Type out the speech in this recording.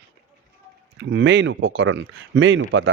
Main উপকরণ, main উপাদান।